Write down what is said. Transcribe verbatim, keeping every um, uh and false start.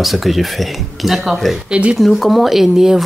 Ce que je fais. D'accord. Et dites-nous comment est né.